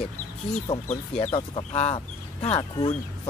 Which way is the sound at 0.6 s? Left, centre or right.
Centre.